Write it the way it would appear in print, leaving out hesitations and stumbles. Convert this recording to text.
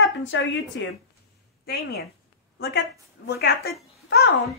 Up and show YouTube. Damien, look at the phone.